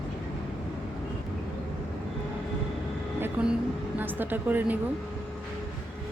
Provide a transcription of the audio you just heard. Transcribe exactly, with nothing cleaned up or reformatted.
এখন নাস্তাটা করে নিব।